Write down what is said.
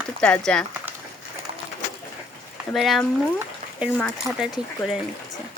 তাজা। এবার আম্মু এর মাথাটা ঠিক করে নিচ্ছে।